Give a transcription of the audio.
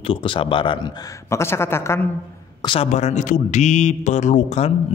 Butuh kesabaran. Maka saya katakan kesabaran itu diperlukan.